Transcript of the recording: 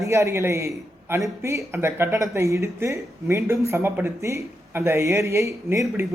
அதிகாரிகளை அனுப்பி அந்த கட்டடத்தை இடித்து மீண்டும் சமப்படுத்தி அந்த ஏரியை நீர்பிடிப்பு.